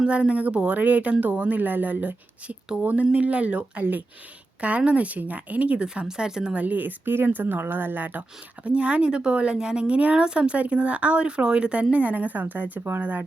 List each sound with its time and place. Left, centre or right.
0.1 s speech: centre
8.6 s speech: centre